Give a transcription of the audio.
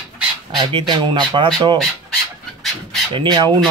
Aquí tengo un aparato. Tenía uno.